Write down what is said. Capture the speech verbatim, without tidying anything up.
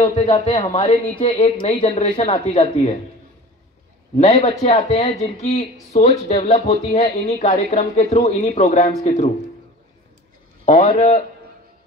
होते जाते हैं, हमारे नीचे एक नई जनरेशन आती जाती है, नए बच्चे आते हैं जिनकी सोच डेवलप होती है इन्हीं कार्यक्रम के थ्रू, इन्हीं प्रोग्राम्स के थ्रू। और।